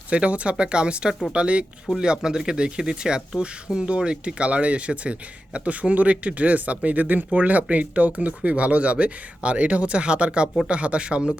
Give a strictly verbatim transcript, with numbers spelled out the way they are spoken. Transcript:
তো এটা হচ্ছে আপনার কামিজটা টোটালি ফুললি আপনাদেরকে দেখিয়ে দিচ্ছি। এত সুন্দর একটি কালারে এসেছে, এত সুন্দর একটি ড্রেস, আপনি ঈদের দিন পরলে আপনি ঈদটাও কিন্তু খুবই ভালো যাবে। আর এটা হচ্ছে হাতার কাপড়টা, হাতার সামনে।